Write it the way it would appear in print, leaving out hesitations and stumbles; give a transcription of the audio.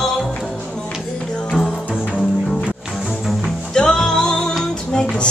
Don't make a